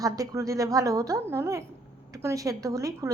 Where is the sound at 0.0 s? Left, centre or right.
Centre.